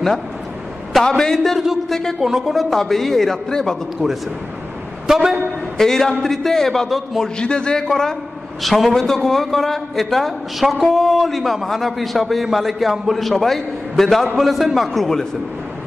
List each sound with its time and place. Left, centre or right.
1.0 s a man's voice: centre
2.1 s a man's voice: centre
5.0 s a woman's voice: centre
5.8 s a man's voice: centre
7.3 s a man's voice: centre
8.6 s a man's voice: centre